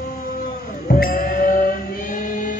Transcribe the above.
Re, mi.